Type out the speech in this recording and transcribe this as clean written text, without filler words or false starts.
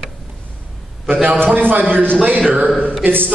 But now 25 years later, it's still